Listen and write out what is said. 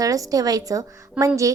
ठेवायचं, म्हणजे.